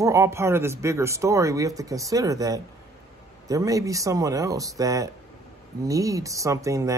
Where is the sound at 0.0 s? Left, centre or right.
Centre.